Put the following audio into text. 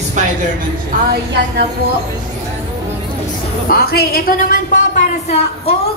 Spider-Man siya. Ayan na po. Okay, ito naman po para sa Old